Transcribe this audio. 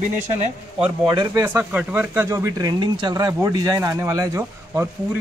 Combination है और border पे ऐसा कटवर्क का जो अभी ट्रेंडिंग चल रहा है वो डिजाइन आने वाला है जो, और पूरी।